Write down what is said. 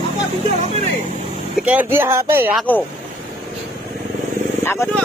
Apa tidak HP nih? Kayak dia HP aku.